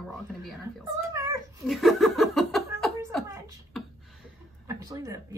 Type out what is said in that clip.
We're all going to be in our feels. I love her. I love her so much. Actually,